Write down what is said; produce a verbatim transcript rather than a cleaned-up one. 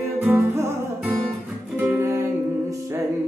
Bahar gören sen.